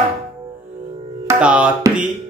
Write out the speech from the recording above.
তাতি।